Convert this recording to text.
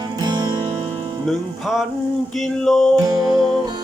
1,000 กิโล